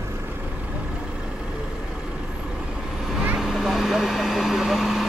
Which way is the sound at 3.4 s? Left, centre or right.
Centre.